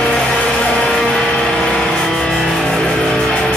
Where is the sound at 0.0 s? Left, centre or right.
Centre.